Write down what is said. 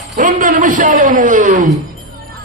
2 నిమిషాలు ఉన్నది.